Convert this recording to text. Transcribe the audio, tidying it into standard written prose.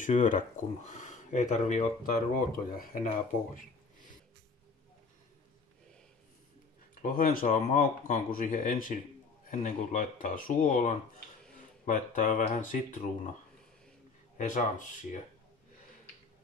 Syödä, kun ei tarvii ottaa ruotoja enää pois. Lohen saa maukkaan, kun siihen ensin, ennen kuin laittaa suolan, laittaa vähän sitruuna esanssia.